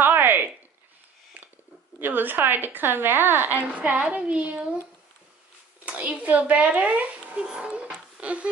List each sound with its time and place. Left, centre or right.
0.0 s a sound: right
2.0 s a woman's voice: right
3.6 s a woman's voice: right
5.9 s a child's voice: right